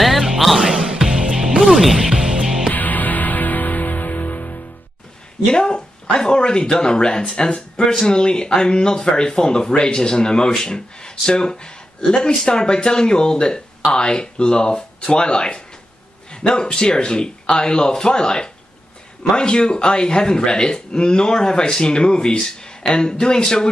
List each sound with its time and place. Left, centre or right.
0.6 s music: right
1.6 s music: centre
2.0 s music: centre
2.7 s music: left
5.5 s speech: left
9.7 s speech: left